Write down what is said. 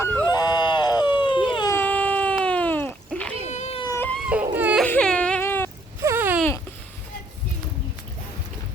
Hep senin yüzünden.